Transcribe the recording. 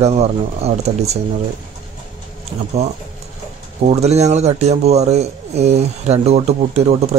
എന്ന് പറഞ്ഞു അവിടുത്തെ ഡിസൈനർ. അപ്പോൾ കൂടുതൽ ഞങ്ങൾ കട്ട് ചെയ്യാൻ പോവാറ് 2 കോട്ട് പുട്ടി ഒരു കോട്ട്.